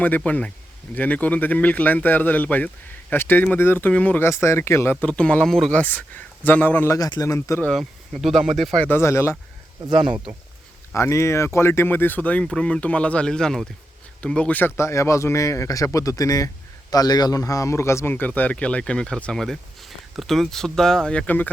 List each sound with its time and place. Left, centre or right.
0.3 s speech: left
3.8 s speech: left
4.2 s speech: left
5.0 s speech: centre
5.5 s speech: centre
5.7 s speech: left
6.8 s a man's voice: left
7.7 s speech: centre
8.9 s speech: left
10.9 s speech: left; by 14.6 s centre
14.8 s a man's voice: left
18.1 s speech: left